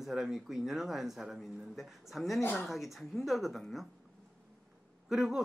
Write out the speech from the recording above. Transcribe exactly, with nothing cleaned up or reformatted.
사람이 있고 이 년을 가는 사람이 있는데 삼 년 이상 가기 참 힘들거든요. 그리고